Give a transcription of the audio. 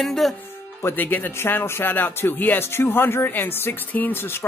But they're getting a channel shout out too. He has 216 subscribers.